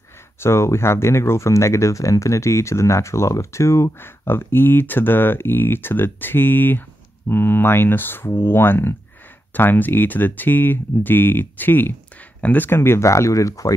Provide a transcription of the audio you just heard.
So we have the integral from negative infinity to the natural log of 2 of e to the e to the t minus 1 times e to the t dt. And this can be evaluated quite